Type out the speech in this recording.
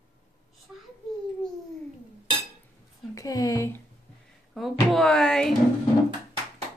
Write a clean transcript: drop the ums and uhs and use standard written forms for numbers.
Okay. Oh boy.